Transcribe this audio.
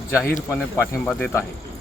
जाहीरपणे पाठिंबा देत आहे.